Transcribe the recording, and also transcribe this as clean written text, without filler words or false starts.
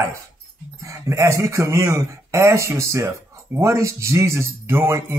And as we commune, ask yourself, what is Jesus doing in